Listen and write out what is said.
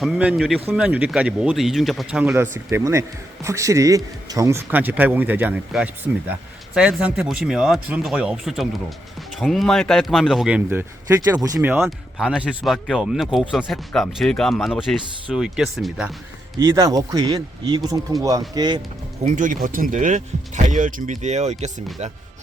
전면 유리, 후면 유리까지 모두 이중 접합 창을 달았기 때문에 확실히 정숙한 G80이 되지 않을까 싶습니다. 사이드 상태 보시면 주름도 거의 없을 정도로 정말 깔끔합니다, 고객님들. 실제로 보시면 반하실 수밖에 없는 고급성 색감, 질감 만나보실 수 있겠습니다. 2단 walk-in 2구 송풍구와 함께 공조기 버튼들 다이얼 준비되어 있겠습니다.